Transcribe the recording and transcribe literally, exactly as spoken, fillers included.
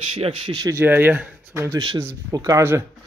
Jak się, się dzieje, co wam tu jeszcze pokażę.